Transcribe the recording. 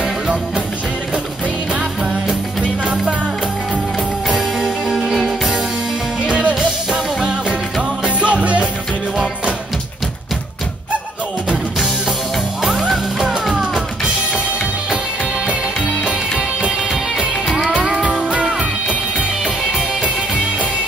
Love me shit, gonna be my fine, be my fine. He never hit come around, he gonna stop it. Baby walks. No.